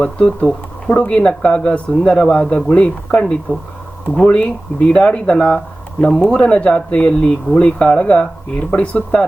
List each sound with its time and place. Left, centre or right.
0.0 s speech: left